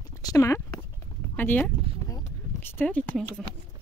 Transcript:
Күшті ма, Әдия? Күшті дейді менің қызым.